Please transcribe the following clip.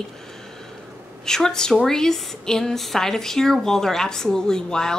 Short stories inside of here, while they're absolutely wild.